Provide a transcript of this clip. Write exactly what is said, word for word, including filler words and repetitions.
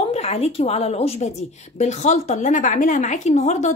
عليكي وعلى العشبه دي بالخلطه اللي أنا بعملها معاكي النهارده.